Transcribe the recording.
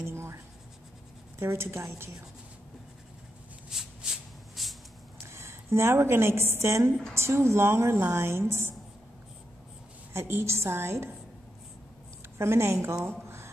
Anymore. They were to guide you. Now we're going to extend two longer lines at each side from an angle.